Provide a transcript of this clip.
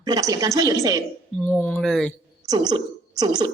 ระดับเสี่ยงการช่วยเหลือพิเศษ งงเลย สูงสุด สูงสุด